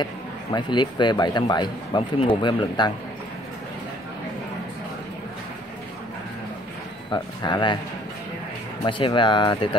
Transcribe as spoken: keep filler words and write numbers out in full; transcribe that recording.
Máy Philips V bảy tám bảy, bấm phím nguồn với âm lượng tăng. Thả ra, máy sẽ vào từ từ.